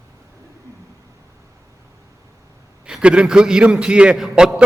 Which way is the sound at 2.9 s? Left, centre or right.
Centre.